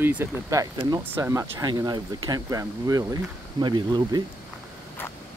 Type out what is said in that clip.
Trees at the back, they're not so much hanging over the campground really, maybe a little bit.